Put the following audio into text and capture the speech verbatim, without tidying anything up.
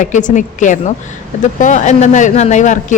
വെച്ച് നിൽക്കുകയായിരുന്നു. അതിപ്പോൾ എന്താ, നന്നായി വർക്ക്.